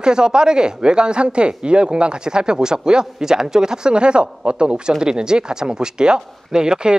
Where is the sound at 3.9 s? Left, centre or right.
Right.